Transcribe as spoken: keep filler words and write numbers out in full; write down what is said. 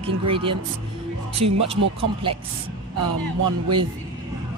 Ingredients to much more complex um, one with.